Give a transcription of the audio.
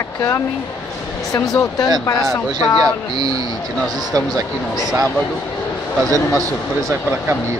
Cami. Estamos voltando para São Paulo. Hoje é dia 20, nós estamos aqui num sábado fazendo uma surpresa para a Camila.